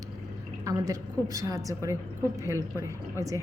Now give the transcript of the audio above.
আমাদের খুব সাহায্য করে, খুব হেল্প করে। ওই যে।